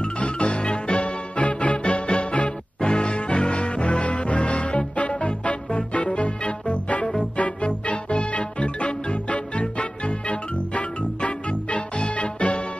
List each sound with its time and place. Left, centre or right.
0.0 s music: left